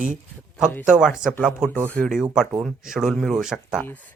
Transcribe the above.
फक्त व्हॉट्सअपला photo, video पाठवून शेड्यूल मिळवू शकता.